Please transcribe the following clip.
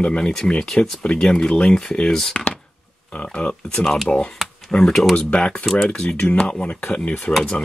The many Tamiya kits, but again, the length is, it's an oddball. Remember to always back thread because you do not want to cut new threads on